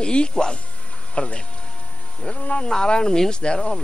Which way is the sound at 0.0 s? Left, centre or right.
Left.